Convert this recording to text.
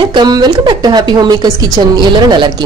வணக்கம், welcome back to Happy Home Makers Kitchen. எல்லாரும் நல்லா இருக்கீங்க?